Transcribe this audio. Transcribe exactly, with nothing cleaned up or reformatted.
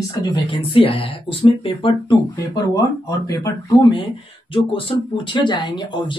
का जो वैकेंसी आया है उसमें paper two, paper one और पेपर टू में जो क्वेश्चन पूछे जाएंगे।